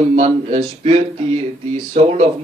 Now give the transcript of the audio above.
Man spürt die Soul of